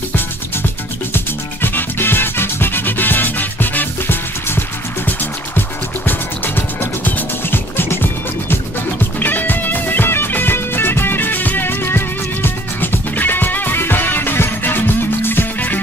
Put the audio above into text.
(no speech)